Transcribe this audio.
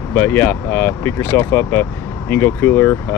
But yeah, pick yourself up a Engel cooler.